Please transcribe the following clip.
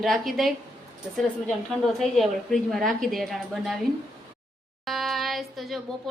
રાખી દઈ તો સરસ મજાનો ઠંડો થઈ જાય. આપણે ફ્રીજમાં રાખી દઈએ અટાણે બનાવીને. તો જો બપોર.